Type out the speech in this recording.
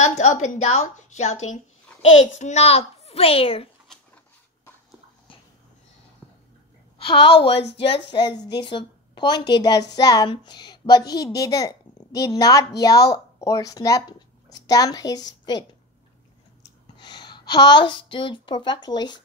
Jumped up and down, shouting, "It's not fair!" Haw was just as disappointed as Sam, but he did not yell or stamp his feet. Haw stood perfectly.